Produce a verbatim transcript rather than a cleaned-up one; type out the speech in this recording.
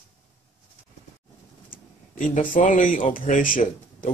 In the following operation, the